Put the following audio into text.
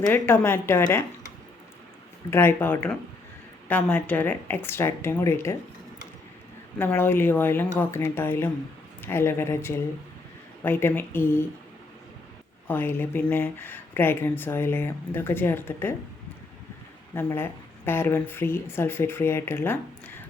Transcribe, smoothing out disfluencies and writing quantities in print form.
ഇത് ടൊമാറ്റോയുടെ ഡ്രൈ പൗഡറും ടൊമാറ്റോയുടെ എക്സ്ട്രാക്റ്റും കൂടിയിട്ട് നമ്മൾ ഒലീവ് ഓയിലും കോക്കനട്ട് ഓയിലും aloe vera gel, vitamin E oil, പിന്നെ ഫ്രാഗ്രൻസ് ഓയിൽ ഇതൊക്കെ ചേർത്തിട്ട് നമ്മളെ paraben free, sulphate free ആയിട്ടുള്ള.